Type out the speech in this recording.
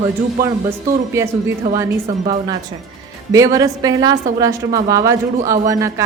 હજુ પણ 200 રૂપિયા સુધી થવાની સંભાવના છે. 2 વર્ષ પહેલાં સૌરાષ્ટ્રમાં વાવાઝોડું આવવાના.